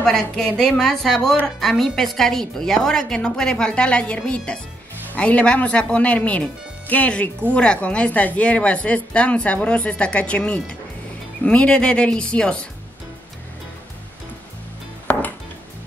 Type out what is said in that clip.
Para que dé más sabor a mi pescadito. Y ahora que no puede faltar las hierbitas. Ahí le vamos a poner, miren, qué ricura con estas hierbas. Es tan sabrosa esta cachemita. Mire de deliciosa.